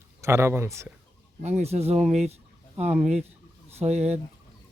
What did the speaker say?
কারা ভাঙছে? ভাঙিছে জমির, আমির, সৈয়দ।